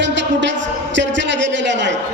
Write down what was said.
कुठेच चर्चेला गेलेल्या नाही.